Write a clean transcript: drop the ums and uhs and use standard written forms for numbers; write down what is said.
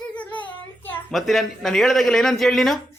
ಮತ್ತೆ ನಾನು ಹೇಳ್ದಾಗೆಲ್ಲ ಏನಂತ ಹೇಳಿ ನೀನು?